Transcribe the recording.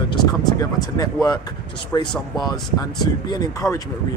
Just come together to network, to spray some bars, and to be an encouragement really.